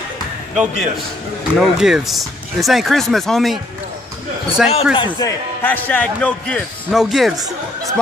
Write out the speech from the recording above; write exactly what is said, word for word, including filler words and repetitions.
No gifts. No gifts. This ain't Christmas, homie. This ain't Christmas. Day. Hashtag no gifts. No gifts.